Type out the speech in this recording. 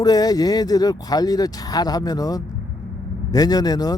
올해 얘네들을 관리를 잘 하면은 내년에는.